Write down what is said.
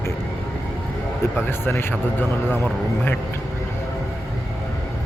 এই পাকিস্তানি সাধুজন হলো আমার রুমমেট।